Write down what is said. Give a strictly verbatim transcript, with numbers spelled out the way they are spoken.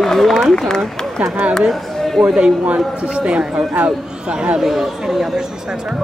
Want her to have it, or they want to stamp her out for having it. Any others besides her?